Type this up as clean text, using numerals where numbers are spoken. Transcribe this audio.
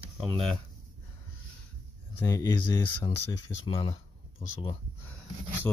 From there, the easiest and safest manner possible. So.